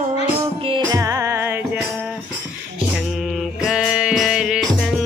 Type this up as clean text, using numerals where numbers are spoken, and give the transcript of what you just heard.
के राजा शंकर।